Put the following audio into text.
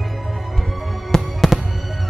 (no speech)